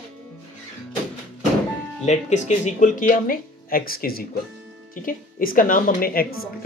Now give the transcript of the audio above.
Let किसके equal किया हमने, x के इक्वल, ठीक है। इसका नाम हमने x।